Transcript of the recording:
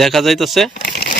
দেখা যাইতেছে।